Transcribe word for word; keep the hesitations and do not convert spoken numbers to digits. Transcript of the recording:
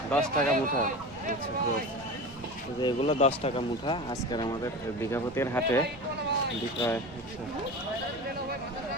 দশ টাকা মুঠা। আচ্ছা, ঠিক আছে। এই যে এগুলো দশ টাকা মুঠা আজকের আমাদের বিঘাপতির হাটে বিক্রয় হচ্ছে।